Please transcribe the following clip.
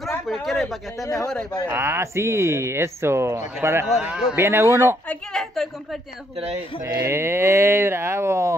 Grupo, y quiere para que esté mejor ahí para ver. Ah, sí, eso. Viene uno. Aquí les estoy compartiendo. Bravo.